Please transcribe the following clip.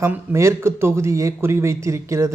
மேற்கு தொகுதியை குறிவைத்திருக்கிறது.